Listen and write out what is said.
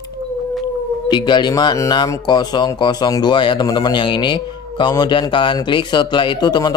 356002 ya teman-teman yang ini. Kemudian kalian klik. Setelah itu teman-teman.